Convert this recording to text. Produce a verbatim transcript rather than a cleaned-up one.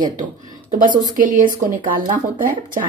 तो तो बस उसके लिए इसको निकालना होता है। चाहे।